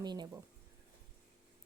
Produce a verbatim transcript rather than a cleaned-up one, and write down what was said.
নেব।